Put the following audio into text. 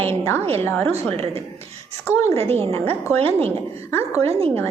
தான் எல்லாரும் சொல்கிறது. ஸ்கூலுங்கிறது என்னங்க? குழந்தைங்க. குழந்தைங்க.